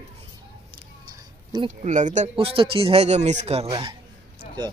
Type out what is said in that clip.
लगता है कुछ तो चीज़ है जो मिस कर रहा है। क्या?